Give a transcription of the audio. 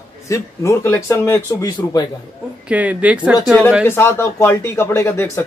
सिर्फ नूर कलेक्शन में 120 रुपए का है। ओके, देख सकते हो के साथ और क्वालिटी कपड़े का देख सकते।